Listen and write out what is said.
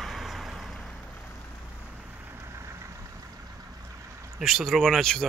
Ništa drugo neću da